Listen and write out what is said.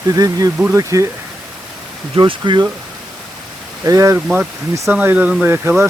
Dediğim gibi buradaki coşkuyu eğer Mart, Nisan aylarında yakalarsanız.